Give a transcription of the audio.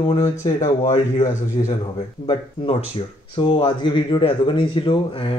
মনে হচ্ছে এটা world hero association হবে, but not sure. So আজকে ভিডিওটা এতখানি ছিল।